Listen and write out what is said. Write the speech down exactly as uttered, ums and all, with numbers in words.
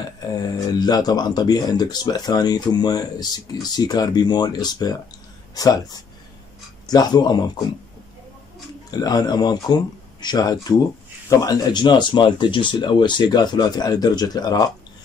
لا طبعا طبيعي عندك اصبع ثاني، ثم سيكار بيمول اصبع ثالث. تلاحظوا امامكم الآن، امامكم شاهدتوه. طبعا الأجناس مالت الجنس الأول سيجار ثلاثي على درجة العراق.